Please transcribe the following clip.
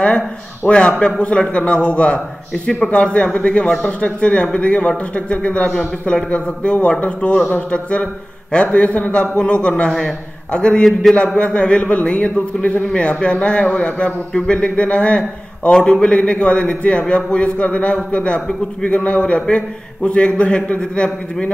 है वो यहाँ पे आपको सेलेक्ट करना होगा। इसी प्रकार से यहाँ पे देखिए वाटर स्ट्रक्चर, यहाँ पे देखिए वाटर स्ट्रक्चर के अंदर आप यहाँ पे सेलेक्ट कर सकते हो वाटर स्टोर अथवा स्ट्रक्चर है तो ये नहीं तो आपको नो करना है। अगर ये डिटेल आपके पास में अवेलेबल नहीं है तो उस कंडीशन में यहाँ पे आना है और यहाँ पे आपको ट्यूबवेल लिख देना है और ट्यूबवेल लिखने के बाद नीचे यहाँ पे आपको यस कर देना है। उसके बाद यहाँ पे कुछ भी करना है और यहाँ पे कुछ 1-2 हेक्टेयर जितने आपकी जमीन।